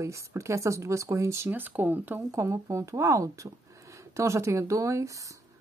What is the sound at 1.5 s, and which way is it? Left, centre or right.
Speech, right.